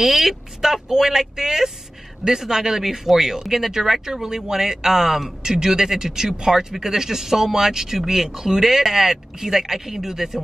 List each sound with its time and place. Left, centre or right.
0.0 s speech: centre